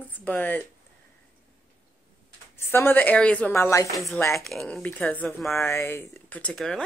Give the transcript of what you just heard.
But some of the areas where my life is lacking because of my particular